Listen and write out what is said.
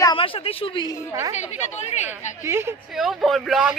আমার সাথে সুবি। কি ও ব্লগ।